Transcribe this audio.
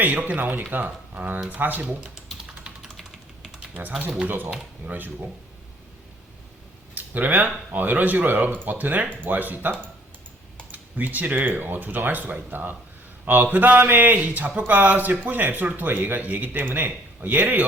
이렇게 나오니까 한 45, 그냥 45 줘서 이런 식으로. 그러면 이런 식으로 여러분 버튼을 뭐 할 수 있다? 위치를 조정할 수가 있다. 그 다음에 이 좌표값의 position absolute가 얘기 때문에 얘를.